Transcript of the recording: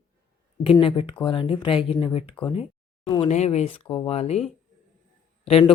గిన్నె పెట్టుకోవాలండి. ఫ్రై గిన్నె పెట్టుకొని నూనె వేసుకోవాలి. 2.